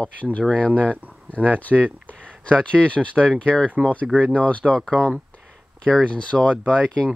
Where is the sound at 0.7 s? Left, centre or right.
Right.